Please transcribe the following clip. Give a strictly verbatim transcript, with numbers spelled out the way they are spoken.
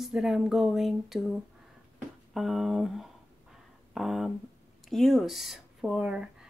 That I'm going to uh, um, use for.